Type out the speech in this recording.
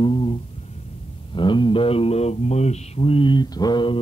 And I love my sweetheart.